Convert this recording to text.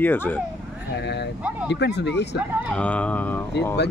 Years eh? Depends on the age lah. Dia